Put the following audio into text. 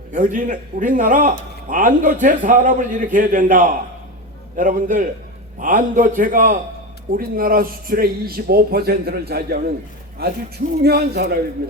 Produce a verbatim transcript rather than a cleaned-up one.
우리나라 반도체 산업을 일으켜야 된다. 여러분들, 반도체가 우리나라 수출의 이십오 퍼센트를 차지하는 아주 중요한 산업입니다.